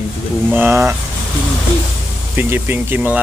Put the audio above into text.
Puma Pinky Pinky.